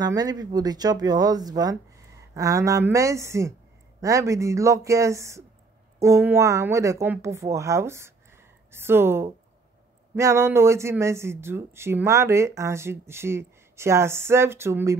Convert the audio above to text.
Na many people dey chop your husband, and na Mercy na be the luckiest one wey dem come put for house. So me, I no know wetin Mercy do. She marry and she accept to be.